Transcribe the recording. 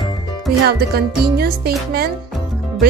We have the continue statement,